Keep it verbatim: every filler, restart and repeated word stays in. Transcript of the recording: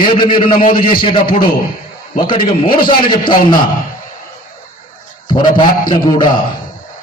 పేర్లు మీరు నమోదు చేసేటప్పుడు ఒకటికి మూడు సార్లు చెప్తా ఉన్నా, పొరపాటున కూడా.